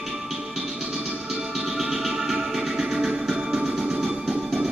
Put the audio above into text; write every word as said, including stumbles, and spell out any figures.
(no speech)